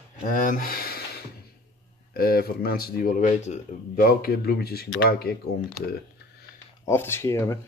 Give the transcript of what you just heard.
En voor de mensen die willen weten welke bloemetjes gebruik ik om af te schermen.